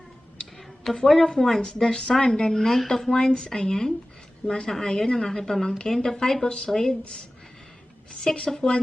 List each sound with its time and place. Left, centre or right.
0.9 s speech: centre
3.2 s speech: left
8.1 s speech: left